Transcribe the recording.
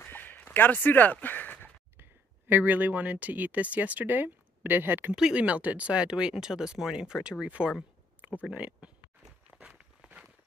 Gotta suit up. I really wanted to eat this yesterday, but it had completely melted, so I had to wait until this morning for it to reform overnight.